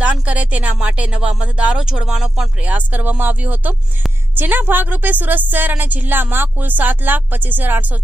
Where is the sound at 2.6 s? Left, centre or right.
Right.